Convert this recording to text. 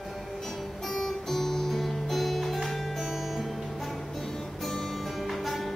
(no speech)